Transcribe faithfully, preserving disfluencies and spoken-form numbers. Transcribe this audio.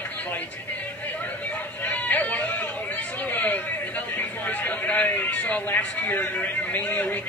Fight. Yeah, one of the, some of the Penelope Ford stuff that I saw last year during Mania Week.